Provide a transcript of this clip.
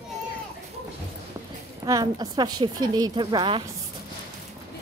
Especially if you need a rest.